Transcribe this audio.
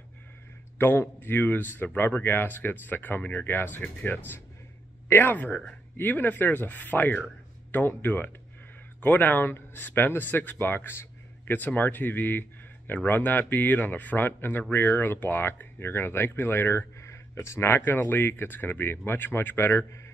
Don't use the rubber gaskets that come in your gasket kits ever. Even if there's a fire, don't do it. Go down, spend the $6, get some RTV, and run that bead on the front and the rear of the block. You're going to thank me later. It's not going to leak. It's going to be much, much better.